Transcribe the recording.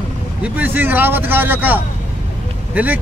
బిపిన్ సింగ్ రావత్ గారి యొక్క.